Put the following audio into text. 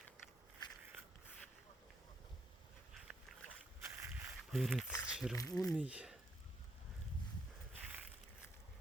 Перець червоний.